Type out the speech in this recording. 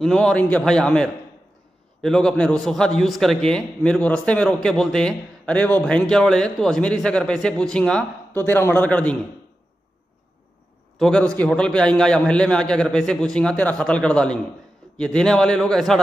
इन्हों और इनके भाई आमिर, ये लोग अपने रसूखात यूज़ करके मेरे को रास्ते में रोक के बोलते, अरे वो बहन के वाले, तू अजमेरी से अगर पैसे पूछेगा तो तेरा मर्डर कर देंगे, तो अगर उसकी होटल पे आएगा या मोहल्ले में आके अगर पैसे पूछेगा तेरा कत्ल कर डालेंगे। ये देने वाले लोग ऐसा।